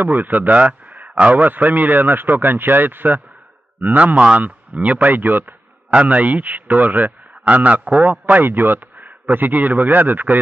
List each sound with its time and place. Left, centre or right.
0.0 s a man's voice: right
0.6 s a sound: right
1.1 s speech: right
1.4 s a man's voice: right